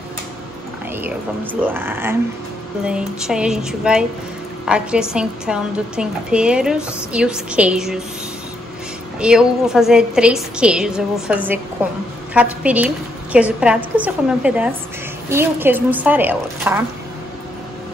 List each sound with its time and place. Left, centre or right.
1.0 s a woman's voice: centre
9.2 s a woman's voice: centre